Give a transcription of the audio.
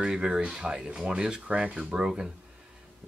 Very, very tight. If one is cracked or broken,